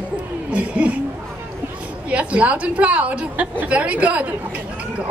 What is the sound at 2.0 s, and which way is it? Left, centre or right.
A woman's voice, centre.